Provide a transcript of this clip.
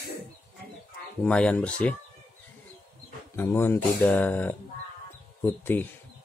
Lumayan bersih, namun tidak putih.